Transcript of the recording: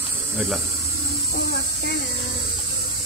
ఇట్లా.